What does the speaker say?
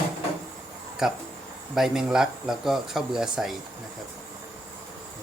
กับใบแมงลักแล้วก็ข้าวเบื่อใส่นะครับ